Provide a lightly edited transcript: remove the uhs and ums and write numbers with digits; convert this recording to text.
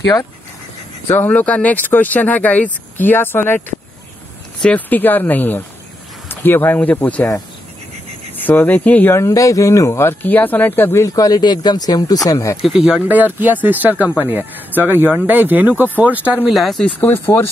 और तो हम लोग का नेक्स्ट क्वेश्चन है guys, Kia Sonet safety car नहीं है, ये भाई मुझे पूछा है। सो देखिए Hyundai venue और किया सोनेट का बिल्ड क्वालिटी एकदम same to same है, क्योंकि Hyundai और किया सिस्टर कंपनी है। तो अगर Hyundai venue को 4 स्टार मिला है तो इसको भी 4